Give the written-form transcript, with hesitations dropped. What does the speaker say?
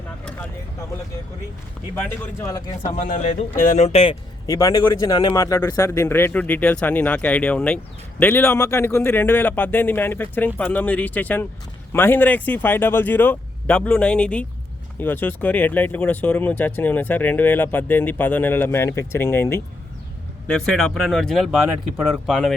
నాకే కాల్ చేయండి, తమ్ముళ్ళకి ఏకుర్రి. ఈ బండి గురించి వాళ్ళకి ఏం సంబంధం లేదు. ఏదైనా ఉంటే ఈ బండి గురించి నన్నే మాట్లాడు సార్. దీని రేటు, డీటెయిల్స్ అన్నీ నాకే ఐడియా ఉన్నాయి. ఢిల్లీలో అమ్మకానికి ఉంది. 2018 manufacturing, 19 registration, Mahindra XUV 500 W9 ఇది. ఇక చూసుకోరి, హెడ్ లైట్లు కూడా షోరూమ్ నుంచి వచ్చినాయి ఉన్నాయి సార్. 2018 10వ నెలల మ్యానుఫ్యాక్చరింగ్ అయింది. Left side apron original, బానట్కి ఇప్పటివరకు పాన.